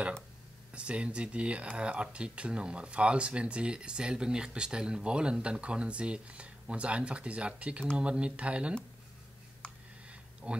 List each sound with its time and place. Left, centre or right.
0.7 s speech: right
9.6 s a sound: left
10.4 s speech: right